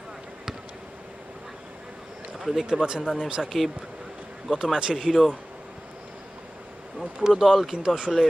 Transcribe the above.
আপনি দেখতে পাচ্ছেন তানজিম সাকিব গত ম্যাচের হিরো, এবং পুরো দল কিন্তু আসলে।